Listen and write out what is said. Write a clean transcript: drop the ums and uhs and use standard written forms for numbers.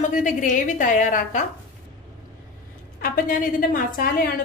നമുക്കിതിന്റെ gravy തയ്യാറാക്കാം. അപ്പം ഞാൻ ഇതിന്റെ മസാലയാണ്